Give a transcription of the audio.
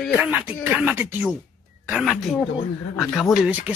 Cálmate, cálmate, tío. Cálmate. Acabo de ver que